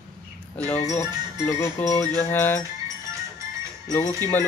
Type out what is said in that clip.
लोगों को जो है लोगों की।